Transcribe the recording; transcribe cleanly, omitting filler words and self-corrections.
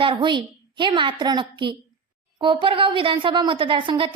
होईल हे मात्र नक्की. कोपरगाव विधानसभा मतदारसंघातील.